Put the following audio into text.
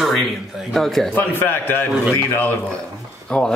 Mediterranean thing. Okay. Fun fact, I bleed olive oil. Oh,